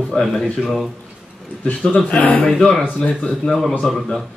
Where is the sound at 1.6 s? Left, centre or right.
Left.